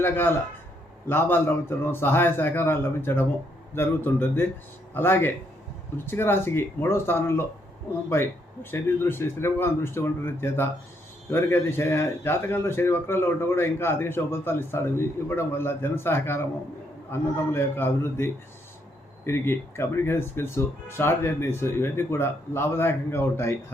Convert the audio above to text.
రకాల లాభాలు లభించడం, సహాయ సహకారాలు లభించడము జరుగుతుంటుంది. అలాగే వృశ్చిక రాశికి మూడో స్థానంలో పై శని దృష్టి, శనిభగవాన్ దృష్టి ఉండడం చేత ఎవరికైతే జాతకంలో శని వక్రంలో ఉంటే కూడా ఇంకా అధిక శుభఫలితాలు ఇస్తాడు. ఇవ్వడం వల్ల జన సహకారము, అన్నదమ్ముల యొక్క అభివృద్ధి, వీరికి communication skills, short journeys ఇవన్నీ కూడా లాభదాయకంగా ఉంటాయి.